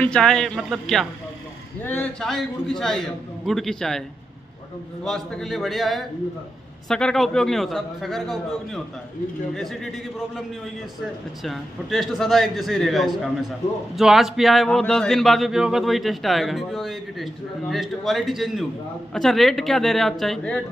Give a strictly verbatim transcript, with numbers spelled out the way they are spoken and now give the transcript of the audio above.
चाय मतलब क्या? ये चाय गुड़ की चाय है। गुड़ की चाय। स्वास्थ्य के लिए बढ़िया है। शक्कर का उपयोग नहीं होता। सब शक्कर का उपयोग नहीं होता है, एसिडिटी की प्रॉब्लम नहीं होगी इससे। अच्छा। और टेस्ट सदा एक जैसे ही रहेगा इसका हमेशा। जो आज पिया है वो दस दिन बाद भी पियोगे तो वही टेस्ट आएगा। जब भी पियोगे एक ही test, test quality change नहीं होगी। अच्छा, रेट क्या दे रहे हैं आप चाय? रेट।